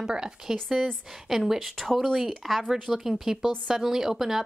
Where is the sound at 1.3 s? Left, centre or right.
Centre.